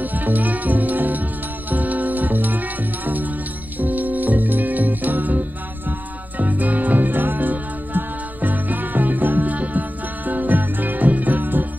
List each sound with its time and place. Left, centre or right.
0.0 s music: right
3.8 s music: right